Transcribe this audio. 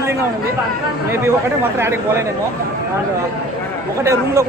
ఉంది. మేబీ ఒకటే మాత్రం యాడికి పోలేనేమో. అండ్ ఒకటే రూమ్లో.